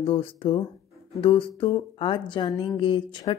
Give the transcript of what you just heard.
दोस्तों आज जानेंगे छठ।